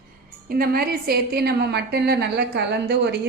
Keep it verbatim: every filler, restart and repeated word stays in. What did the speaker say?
இந்த மாதிரி சேர்த்து நம்ம மட்டனில் நல்லா கலந்து ஒரு.